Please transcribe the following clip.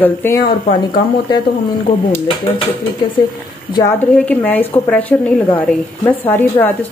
गलते हैं और पानी कम होता है तो हम इनको भून लेते हैं अच्छे तरीके से। याद रहे कि मैं इसको प्रेशर नहीं लगा रही, मैं सारी रात।